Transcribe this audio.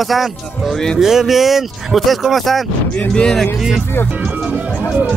Están? Todo bien. Bien, bien. ¿Ustedes cómo están? Bien, bien, aquí.